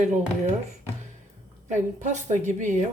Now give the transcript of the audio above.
Oluyor. Yani pasta gibi.